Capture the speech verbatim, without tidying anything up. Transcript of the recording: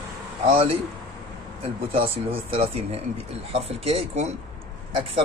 عالي البوتاسيوم اللي هو الثلاثين، الحرف ال K يكون أكثر.